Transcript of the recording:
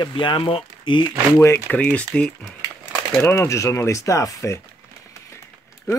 Abbiamo i due Cristi, però non ci sono le staffe.